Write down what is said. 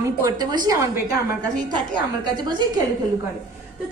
আমি পড়তে বসি, আমার বেটা আমার কাছেই থাকে, আমার কাছে বসেই খেলু খেলু করে। তো।